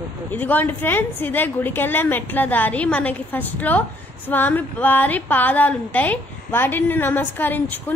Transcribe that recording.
ఇదిగోండి ఫ్రెండ్స్, ఇదే గుడికెళ్ళే మెట్ల దారి. మనకి ఫస్ట్ లో స్వామి వారి పాదాలు ఉంటాయి, వాటిని నమస్కరించుకుని.